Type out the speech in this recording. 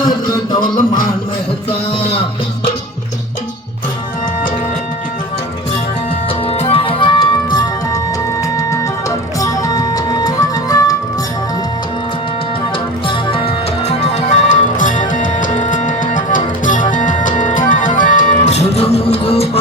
डौल मान ह्याचा.